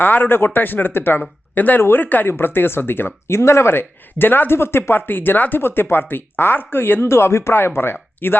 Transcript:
ആരുടെ കൊട്ടേഷൻ എടുത്തിട്ടാണ്? എന്തായാലും ഒരു കാര്യം പ്രത്യേകം ശ്രദ്ധിക്കണം. ഇന്നലെ വരെ ജനാധിപത്യ പാർട്ടി, ജനാധിപത്യ പാർട്ടി, ആർക്ക് എന്തു അഭിപ്രായം പറയാം.